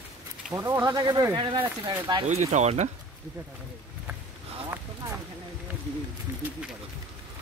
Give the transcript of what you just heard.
ওই যে টাওয়ার না?